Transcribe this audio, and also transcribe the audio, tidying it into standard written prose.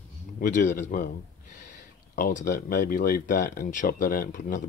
We'll do that as well. Alter that, maybe leave that and chop that out and put another